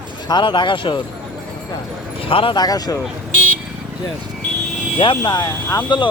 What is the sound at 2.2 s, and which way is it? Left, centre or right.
Speech, left.